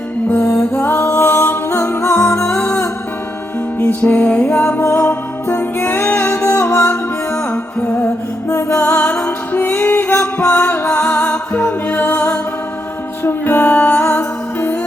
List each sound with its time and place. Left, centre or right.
0.3 s a capella: left
2.3 s music: left
3.8 s music: left
4.8 s music: left
7.5 s music: left
8.4 s music: left